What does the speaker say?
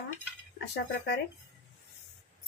अशा प्रकारे.